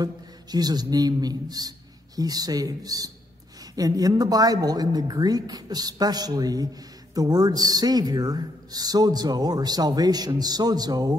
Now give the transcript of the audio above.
What Jesus' name means. He saves. And in the Bible, in the Greek especially, the word savior, sozo, or salvation, sozo,